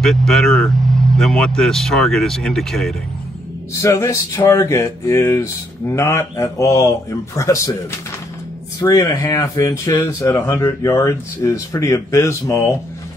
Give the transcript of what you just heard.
Bit better than what this target is indicating. So this target is not at all impressive. 3.5 inches at 100 yards is pretty abysmal.